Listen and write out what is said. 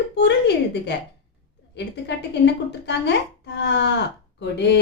பொருள் எழுதுக. எடுத்துக்காட்டுக்கு என்ன கொடுத்துருக்காங்க? தா கொடு.